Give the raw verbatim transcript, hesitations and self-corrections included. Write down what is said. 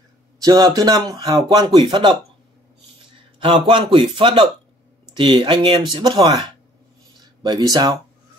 Trường hợp thứ năm, hào quan quỷ phát động. Hào quan quỷ phát động thì anh em sẽ bất hòa. Bởi vì sao?